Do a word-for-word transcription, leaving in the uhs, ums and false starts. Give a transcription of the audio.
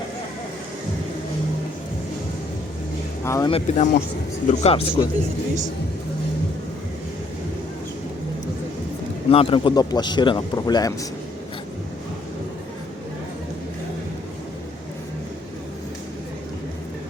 Але ми підемо Друкарською. В напрямку до площі Ринок прогуляємося.